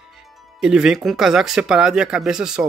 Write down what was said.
Ele vem com o casaco separado e a cabeça só.